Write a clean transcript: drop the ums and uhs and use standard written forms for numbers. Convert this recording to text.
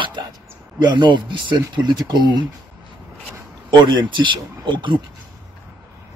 That we are not of the same political orientation or group.